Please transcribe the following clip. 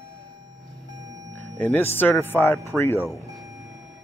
And it's certified pre-owned.